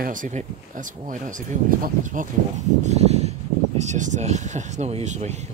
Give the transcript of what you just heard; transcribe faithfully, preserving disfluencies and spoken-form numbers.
I don't see people, that's why I don't see people in this park, this park anymore. It's just, uh, it's not what it used to be.